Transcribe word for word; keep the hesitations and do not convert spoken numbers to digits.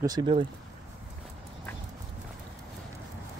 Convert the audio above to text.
Go see Billy.